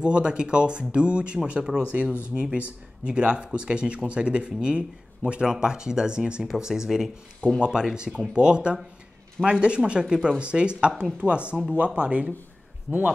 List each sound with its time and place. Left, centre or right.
0.0 s speech: centre